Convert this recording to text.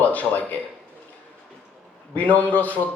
সবাইকে। বিনম্র শ্রদ্ধা।